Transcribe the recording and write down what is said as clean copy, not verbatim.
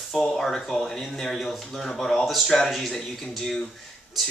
Full article, and in there you'll learn about all the strategies that you can do to